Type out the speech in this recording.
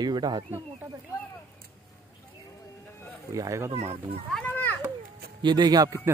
ये भी बेटा हाथ में कोई आएगा तो मार दूंगा। ये देखिए आप कितने।